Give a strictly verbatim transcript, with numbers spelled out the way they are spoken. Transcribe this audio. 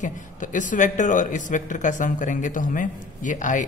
है, तो इस वेक्टर और इस वेक्टर का सम करेंगे तो हमें ये आई।